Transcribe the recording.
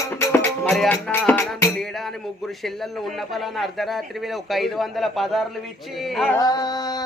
మరి అన్న ఆనందు లేడా అని ముగ్గురు చెల్లెళ్ళు ఉన్న పలానా అర్ధరాత్రి వేళ ఒక 516 ఇచ్చి.